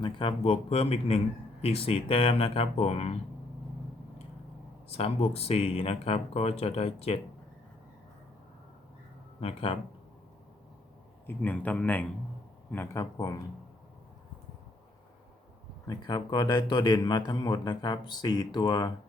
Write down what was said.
นะครับบวกเพิ่มอีก1อีก4แต้มนะครับผม3บวก4นะครับก็จะได้7นะครับ อีก1ตำแหน่งนะครับผม นะครับก็ได้ตัวเด่นมาทั้งหมดนะครับ4ตัว